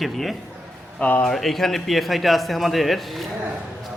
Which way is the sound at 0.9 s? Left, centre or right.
Centre.